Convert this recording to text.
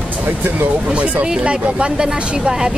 I tend to open myself to anybody. Like a Vandana Shiva. Have